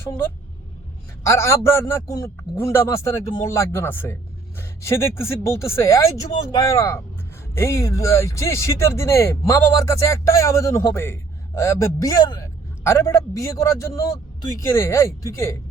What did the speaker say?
সুন্দর। আর আবরার না কোন গুন্ডা মাস্তান একজন মোল্লা একজন আছে, সে দেখতেছি বলতেছে, এই যুবক ভাইয়েরা, এই যে শীতের দিনে মা বাবার কাছে একটাই আবেদন হবে বিয়ের। আরে বেটা, বিয়ে করার জন্য তুই কে রে? এই তুই কে?